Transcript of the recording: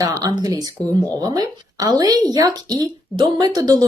Та англійською мовами, але як і до методології.